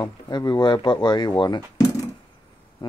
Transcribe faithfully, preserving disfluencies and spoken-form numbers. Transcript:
Everywhere but where you want it.